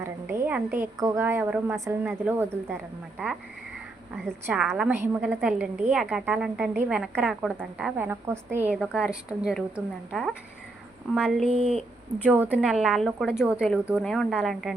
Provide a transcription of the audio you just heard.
అంటే ఎక్కువగా ఎవరు మసల నదిలో వదులుతారనమాట. అసలు చాలా మహిమగల తల్లి అండి. ఆ ఘటాలంటండి వెనక్కి రాకూడదంట. వెనక్కి వస్తే ఏదో ఒక అరిష్టం జరుగుతుందంట. మళ్ళీ జ్యోతి నెలల్లో కూడా జ్యోతి వెలుగుతూనే ఉండాలంట.